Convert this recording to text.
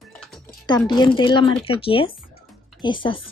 También de la marca Guess. Es así.